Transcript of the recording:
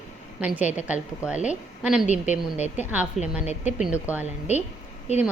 మంచిగా అయితే కలుపుకోవాలి. మనం దింపే ముందు అయితే హాఫ్ లెమన్ అయితే పిండుకోవాలండి. ఇది.